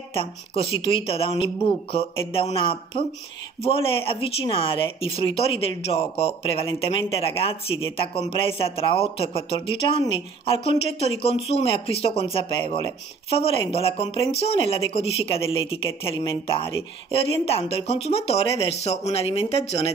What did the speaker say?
Costituito da un ebook e da un'app, vuole avvicinare i fruitori del gioco, prevalentemente ragazzi di età compresa tra 8 e 14 anni, al concetto di consumo e acquisto consapevole, favorendo la comprensione e la decodifica delle etichette alimentari e orientando il consumatore verso un'alimentazione.